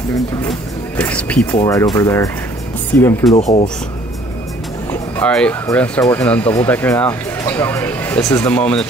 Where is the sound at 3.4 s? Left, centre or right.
Left.